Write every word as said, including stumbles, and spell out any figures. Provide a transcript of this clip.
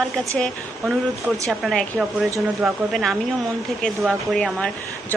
কাছে অনুরোধ করছি, আপনারা একে অপরের জন্য দোয়া করবেন। আমিও মন থেকে দোয়া করি আমার।